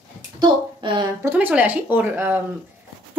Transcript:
তো প্রথমে চলে আসি ওর।